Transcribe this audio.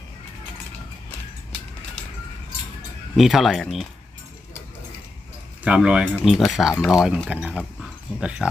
นี่เท่าไหร่อันนี้ 300ครับ นี่ก็300เหมือนกันนะครับนี่ก็